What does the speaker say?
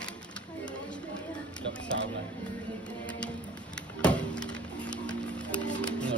ដកសោមហើយ។